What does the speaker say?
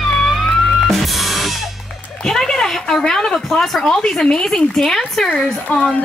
Can I get a round of applause for all these amazing dancers on